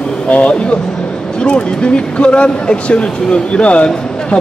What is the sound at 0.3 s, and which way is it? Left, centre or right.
Speech, left.